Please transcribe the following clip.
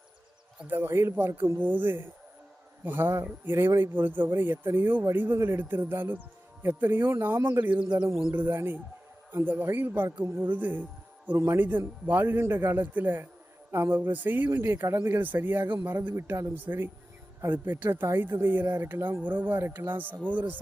அந்த வகையில் பார்க்கும்போது மகா இறைவனை பொறுத்தவரை எத்தனையோ வடிவங்கள் எடுத்திருந்தாலும் எத்தனையோ நாமங்கள் இருந்தாலும் ஒன்றுதானே. அந்த வகையில் பார்க்கும் பொழுது ஒரு மனிதன் வாழ்கின்ற காலத்தில் நாம் அவர்கள் செய்ய வேண்டிய கடமைகள் சரியாக மறந்துவிட்டாலும் சரி, அது பெற்ற தாய் தந்தையராக இருக்கலாம், உறவாக இருக்கலாம், சகோதர.